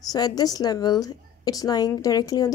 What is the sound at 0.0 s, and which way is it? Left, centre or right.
A woman's voice, centre.